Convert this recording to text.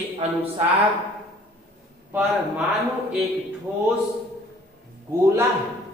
के अनुसार परमाणु एक ठोस गोला है।